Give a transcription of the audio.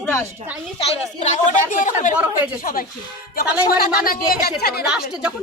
Chinese ওটা দিয়ে এরকম বড় হয়ে যাচ্ছে সবাইকে। যখন সোনা দানা নিয়ে যাচ্ছে লাস্টে যখন।